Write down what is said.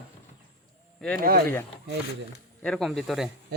এই নি durian? এই durian. এরকম ভিতরে।